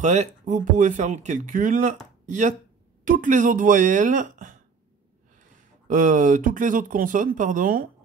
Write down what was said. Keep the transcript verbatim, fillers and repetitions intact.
Après, vous pouvez faire le calcul. Il y a toutes les autres voyelles, euh, toutes les autres consonnes, pardon.